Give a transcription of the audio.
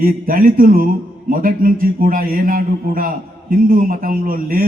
ఈ దళితులు మొదటి నుంచి కూడా ఏనాడు కూడా హిందూ మతంలో లేరు.